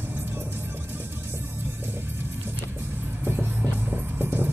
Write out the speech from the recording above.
(no speech)